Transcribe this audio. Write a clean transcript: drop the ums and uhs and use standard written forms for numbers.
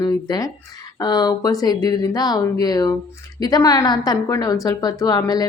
ಇದ್ದೆ. ಉಪವಾಸ ಇದ್ದಿದ್ದರಿಂದ ಅವನಿಗೆ ನಿದ್ದೆ ಮಾಡೋಣ ಅಂತ ಅಂದ್ಕೊಂಡೆ ಒಂದು ಸ್ವಲ್ಪ ಹೊತ್ತು. ಆಮೇಲೆ.